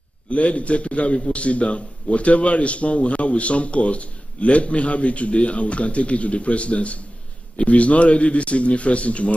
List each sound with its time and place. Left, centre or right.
0.3 s a man's voice: left